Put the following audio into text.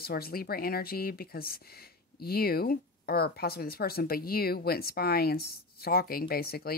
Swords, Libra energy, because you, or possibly this person, but you went spying and stalking, basically.